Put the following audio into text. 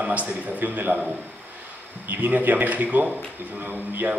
Masterización del álbum. Y vine aquí a México, hice un día.